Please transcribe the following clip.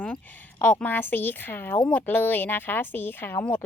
ออกมาสีขาวหมดเลยนะคะ สีขาวหมด